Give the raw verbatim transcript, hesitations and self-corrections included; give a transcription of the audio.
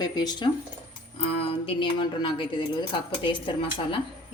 Paste, దీన్ని ఏమంటారు నాకైతే తెలియదు, కాకపోతే వేస్తారు మసాలా.